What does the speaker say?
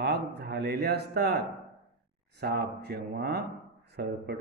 झालेले असतात. साप जेव्हा सरपटत.